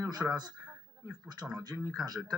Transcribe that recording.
Już raz nie wpuszczono dziennikarzy.